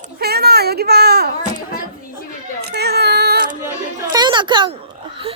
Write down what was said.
혜윤아, 여기 봐. 혜윤아. 혜윤아, 그냥.